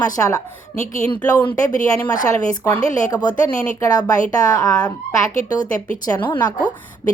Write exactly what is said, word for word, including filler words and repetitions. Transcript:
మసాలా నీకు ఇంట్లో ఉంటే బిర్యానీ మసాలా వేసుకోండి, లేకపోతే నేను ఇక్కడ బయట ప్యాకెట్ తెప్పించాను నాకు.